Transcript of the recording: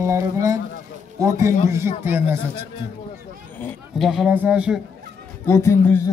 Bilan open budget degan narsa chiqdi. Xudo xohlasa, shu open budget.